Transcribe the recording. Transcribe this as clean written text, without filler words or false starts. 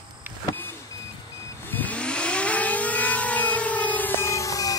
(no speech)